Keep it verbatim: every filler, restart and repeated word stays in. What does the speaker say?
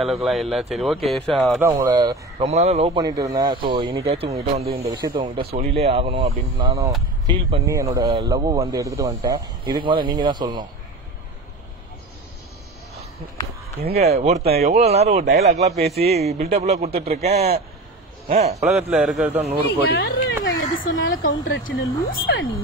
அளவுக்குலாம் இல்லை. சரி, ஓகே. அதான் உங்களை ரொம்ப நாளாக லவ் பண்ணிட்டு இருந்தேன். ஸோ இன்னைக்காச்சும் உங்ககிட்ட வந்து இந்த விஷயத்த உங்ககிட்ட சொல்லிலே ஆகணும் அப்படின்னு நானும் ஃபீல் பண்ணி என்னோட லவ் வந்து எடுத்துட்டு வந்துட்டேன். இதுக்கு மேலே நீங்கள் தான் சொல்லணும். எங்க ஒருத்தன் எவ்வளோ நேரம் ஒரு டைலாக்லாம் பேசி பில்டப்லாம் கொடுத்துட்டு இருக்கேன். உலகத்துல இருக்கிறது நூறு கோடி. யாரா இவன் எது சொன்னாலும் கவுண்டர் அடிச்சுன்னு லூசா நீ?